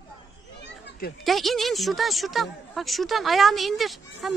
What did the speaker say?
Gel. Gel in in şuradan şuradan. Bak şuradan ayağını indir. Ha,